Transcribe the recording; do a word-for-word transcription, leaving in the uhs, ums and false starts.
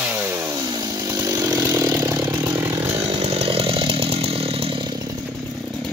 (no speech)